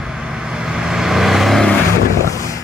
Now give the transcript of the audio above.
(no speech)